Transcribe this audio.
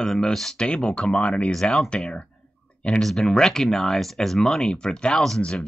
Of the most stable commodities out there, and it has been recognized as money for thousands of